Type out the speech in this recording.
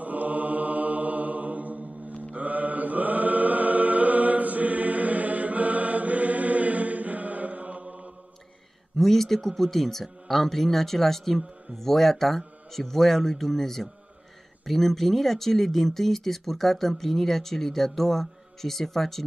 Nu este cu putință a împlini în același timp voia ta și voia lui Dumnezeu. Prin împlinirea celei dintâi este spurcată împlinirea celei de-a doua și se face.